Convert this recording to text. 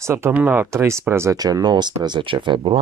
Săptămâna 13-19 februarie.